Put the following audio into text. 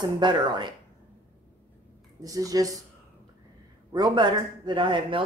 Some butter on it. This is just real butter that I have melted.